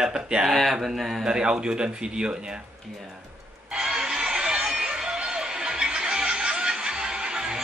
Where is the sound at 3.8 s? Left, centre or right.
Centre.